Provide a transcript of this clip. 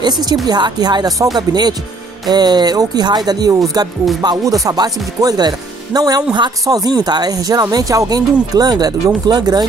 Esse tipo de hack que raida só o gabinete, ou que raida ali os baús da sua base, esse tipo de coisa, galera, não é um hack sozinho, tá? Geralmente é alguém de um clã, galera, de um clã grande.